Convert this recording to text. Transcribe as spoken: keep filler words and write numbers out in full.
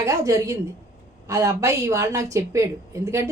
జరిగింది. అది అబ్బాయి ఇవాళ నాకు చెప్పాడు. ఎందుకంటే.